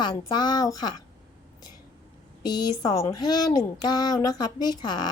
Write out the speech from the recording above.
ศาลเจ้าค่ะ ปี 2519 นะคะพี่ขา